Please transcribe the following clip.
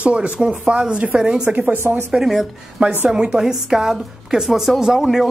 Com fases diferentes, aqui foi só um experimento, mas isso é muito arriscado, porque se você usar o neutro